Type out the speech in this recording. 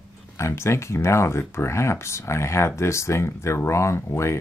I'm thinking now that perhaps I had this thing the wrong way